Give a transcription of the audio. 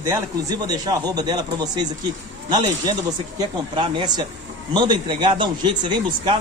Dela, inclusive vou deixar a arroba dela para vocês aqui na legenda, você que quer comprar, a Mércia manda entregar, dá um jeito, você vem buscar.